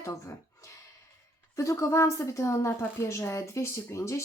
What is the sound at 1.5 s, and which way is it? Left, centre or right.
Speech, left.